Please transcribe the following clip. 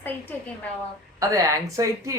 Anxiety ഒക്കെ ഉണ്ടാവാം. അതെ, ആങ്സൈറ്റി.